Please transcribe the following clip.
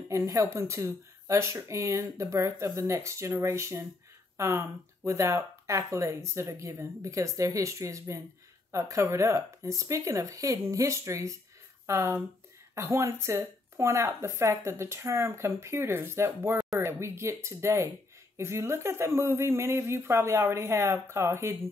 And helping to usher in the birth of the next generation without accolades that are given because their history has been covered up. And speaking of hidden histories, I wanted to point out the fact that the term computers, that word that we get today, if you look at the movie, many of you probably already have, called Hidden.